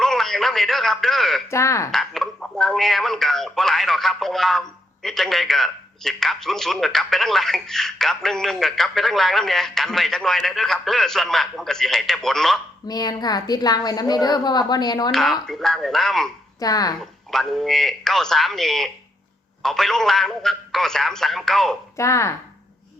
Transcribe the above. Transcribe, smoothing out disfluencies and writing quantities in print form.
ลงล่างน้ำนี่เด้อครับ เด้อ จ้า ตัดบนตัดล่างเนี่ยมันก็บ่หลายดอกครับ เพราะว่าเฮ็ดจังใดก็สิกลับ00ก็กลับไปทั้งล่างกลับ11ก็กลับไปทั้งล่างน้ำเนี่ยกันไว้จักหน่อยนะเด้อครับเด้อส่วนมากผมก็สิให้แต่บนเนาะ แม่นค่ะ ติดรางไว้นำเด้อเพราะว่าบ่แน่นอน ครับ เนาะ ติดล่างไว้น้ำ จ้า บัดนี้93นี่ เอาไปลงล่างนะครับ9339 จ้า